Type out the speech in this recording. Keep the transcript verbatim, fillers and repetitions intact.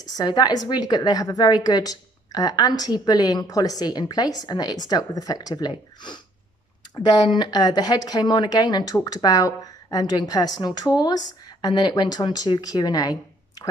So that is really good. They have a very good uh, anti-bullying policy in place and that it's dealt with effectively. Then uh, the head came on again and talked about um, doing personal tours, and then it went on to Q and A.